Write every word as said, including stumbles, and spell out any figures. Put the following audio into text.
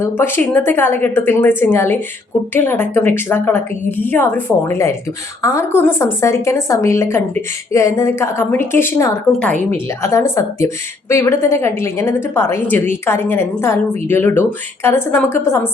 പക്ഷേ ഇന്നത്തെ കാലഘട്ടത്തിൽ എന്ന് വെച്ച് കഴിഞ്ഞാൽ കുട്ടികളടക്കം രക്ഷിതാക്കളടക്കം എല്ലാവരും ഫോണിലായിരിക്കും. ആർക്കും ഒന്നും സംസാരിക്കാനും സമയമില്ല. കണ്ട് എന്താ കമ്മ്യൂണിക്കേഷൻ ആർക്കും ടൈമില്ല. അതാണ് സത്യം. ഇപ്പോൾ ഇവിടെ തന്നെ കണ്ടില്ലേ, ഞാൻ എന്നിട്ട് പറയുകയും ചെയ്തു, ഈ കാര്യം ഞാൻ എന്തായാലും വീഡിയോയിലിടും. കാരണം വെച്ചാൽ നമുക്കിപ്പോൾ.